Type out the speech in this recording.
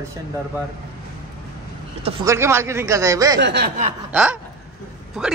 दर्शन दरबार. तो फुकट के मार्केटिंग कर रहे है बे, हाँ, फुकट.